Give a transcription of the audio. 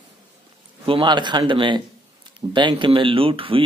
कुमारखंड में बैंक में लूट हुई।